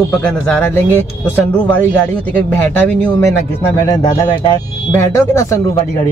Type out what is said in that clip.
ऊपर का नज़ारा लेंगे। तो सनरूफ वाली गाड़ी होती है, कभी बैठा भी नहीं हूँ मैं, ना कृष्णा बैठा है, दादा बैठा है। बैठोगे ना सनरूफ वाली गाड़ी?